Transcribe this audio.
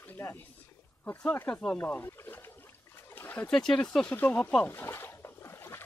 Подсака зламав. Це через те, що довга палка.